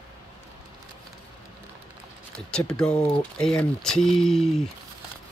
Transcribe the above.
The typical AMT.